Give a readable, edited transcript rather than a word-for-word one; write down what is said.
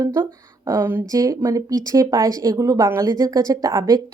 তো যে মানে পিঠে পায়েস এগুলো বাঙালিদের কাছে একটা আবেগ।